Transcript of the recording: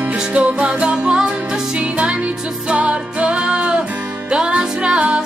Ești o vagabondă și n-ai nicio soartă, dar aș vrea.